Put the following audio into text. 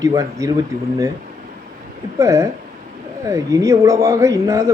21. இப்போ இனிய உளவாக இன்னாத.